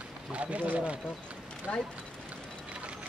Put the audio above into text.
इसको जरा हटाओ। राइट।